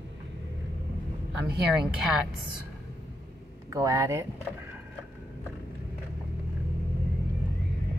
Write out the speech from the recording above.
I'm hearing cats go at it.